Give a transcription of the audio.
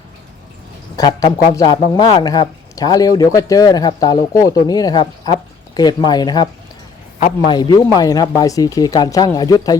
ขัดทำความสะอาดมากๆนะครับ ช้าเร็วเดี๋ยวก็เจอนะครับ ตาโลโก้ตัวนี้นะครับ อัปเกรดใหม่นะครับ อัพใหม่บิ้วใหม่นะครับ by CK การช่างอยุธ